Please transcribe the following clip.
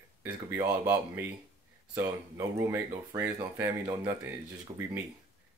It's gonna be all about me. So no roommate, no friends, no family, no nothing. It's just gonna be me.